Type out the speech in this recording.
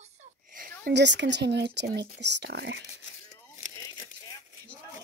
And just continue to make the star.